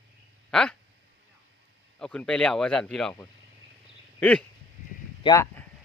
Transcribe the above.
ฮะ เอาขึ้นไปแล้วว่าสั่นพี่น้องพุ่น เฮ้ย กะ